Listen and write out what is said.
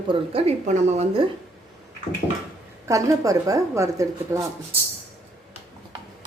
பொருட்கள் இப்போ நம்ம வந்து கடலைப்பருப்பை வறுத்தெடுத்துக்கலாம்.